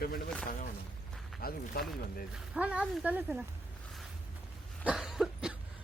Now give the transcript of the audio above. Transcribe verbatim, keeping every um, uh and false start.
कमेंटमध्ये सांगा म्हणा, अजून चालूच म्हणते. हा ना, अजून चालूच आहे ना.